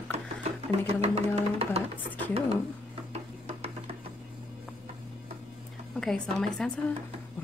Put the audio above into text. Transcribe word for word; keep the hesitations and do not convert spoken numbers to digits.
And make it a little more yellow, but it's cute. Okay, so my Santa.